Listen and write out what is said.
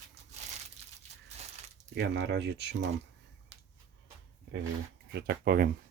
Ja na razie trzymam, że tak powiem,